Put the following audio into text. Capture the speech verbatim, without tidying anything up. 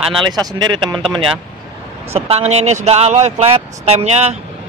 Analisa sendiri teman-teman ya. Setangnya ini sudah alloy flat, stemnya.